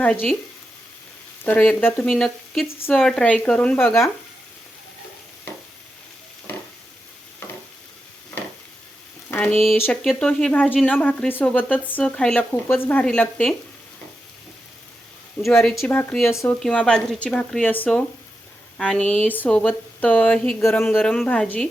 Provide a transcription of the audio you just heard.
भाजी. तर एकदा तुम्ही नक्कीच ट्राय करून बघा. आणि शक्यतो ही भाजी ना भाकरीसोबतच खायला खूपच भारी लागते. ज्वारीची भाकरी असो किंवा बाजरीची भाकरी असो, आणि सोबत ही गरम गरम भाजी.